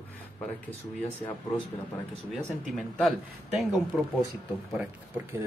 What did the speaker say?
para que su vida sea próspera, para que su vida sentimental tenga un propósito, porque